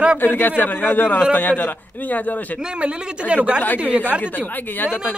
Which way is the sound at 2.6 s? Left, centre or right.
Right.